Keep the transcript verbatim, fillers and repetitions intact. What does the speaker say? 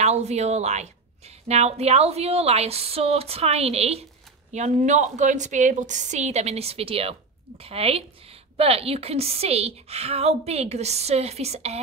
Alveoli. Now, the alveoli are so tiny, you're not going to be able to see them in this video, okay? But you can see how big the surface area